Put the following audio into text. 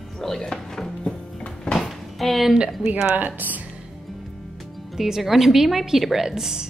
Really good. And we got, these are going to be my pita breads.